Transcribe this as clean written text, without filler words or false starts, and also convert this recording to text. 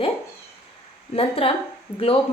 ನಂತರ ಗ್ಲೋಬ್.